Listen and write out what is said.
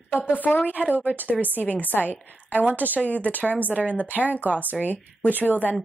But before we head over to the receiving site, I want to show you the terms that are in the parent glossary, which we will then